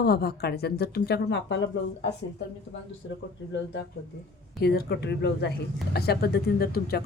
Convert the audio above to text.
भाग काढायचा. आणि जर तुमच्याकडे मापाला ब्लाऊज असेल तर मी तुम्हाला दुसरं कटोरी ब्लाऊज दाखवते. हे जर कटोरी ब्लाऊज आहे, अशा पद्धतीने जर तुमच्याकडे.